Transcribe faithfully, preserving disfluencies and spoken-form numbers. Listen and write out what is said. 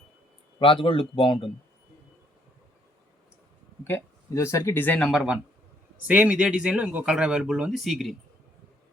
Cloth కూడా look బాగుంటుంది. Okay, ఇది వచ్చేసరికి design number one. Same ఇదే డిజైన్లో ఇంకో కలర్ అవైలబుల్ ఉంది, సీ గ్రీన్.